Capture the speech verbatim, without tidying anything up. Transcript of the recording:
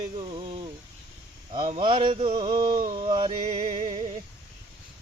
গো আমার দুয়ারে।